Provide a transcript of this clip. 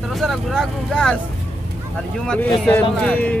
Terus ragu-ragu, gas. Hari Jumat ini. Please send.